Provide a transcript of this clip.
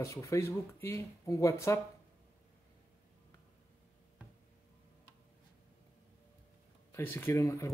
Su Facebook y un WhatsApp. Ahí si quieren.